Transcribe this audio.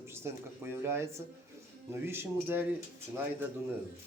Запчастинках появляється. Новіші моделі ціна йде донизу.